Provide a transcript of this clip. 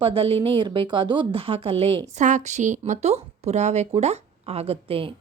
ರೂಪದಲ್ಲಿನೇ ಇರಬೇಕು. ಅದು ದಾಖಲೆ, ಸಾಕ್ಷಿ ಮತ್ತು ಪುರಾವೆ ಕೂಡ ಆಗುತ್ತೆ.